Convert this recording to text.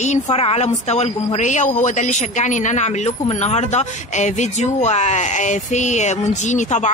فرع على مستوى الجمهورية، وهو ده اللي شجعني ان أنا اعمل لكم النهارده فيديو في مونجيني طبعا.